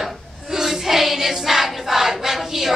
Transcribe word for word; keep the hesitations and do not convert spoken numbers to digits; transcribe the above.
Whose pain is magnified when he